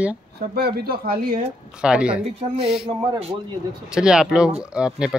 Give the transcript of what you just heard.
सब भाई अभी तो खाली है, खाली है, कंडीशन में एक नंबर है गोल, ये देख सकते हैं। चलिए आप लोग अपने।